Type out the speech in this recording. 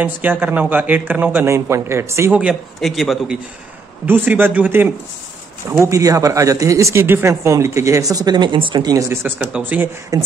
क्या करना होगा, ऐड करना होगा 9.8। सही हो गया, एक ये बात होगी। दूसरी बात जो है वो फिर यहाँ पर आ जाती है, इसकी डिफरेंट फॉर्म लिखे गए हैं। सबसे पहले मैं इंस्टेंटेनियस डिस्कस करता हूँ, सही है।